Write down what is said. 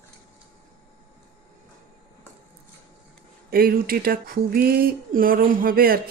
এই রুটিটা খুবই নরম হবে আর।